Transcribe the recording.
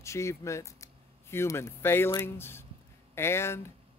Achievement, human failings, and